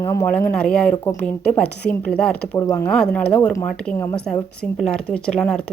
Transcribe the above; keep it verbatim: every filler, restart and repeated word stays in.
முழங்கு நிறையா இருக்கும் அப்படின்ட்டு பச்சை சீம்பிள் தான் அறுத்து போடுவாங்க. அதனால தான் ஒரு மாட்டுக்கு எங்கள் அம்மா சிவப்பு சீம்பிள் அறுத்து வச்சிடலான்னு அறுத்து.